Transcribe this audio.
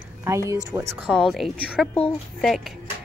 I used what's called a triple thick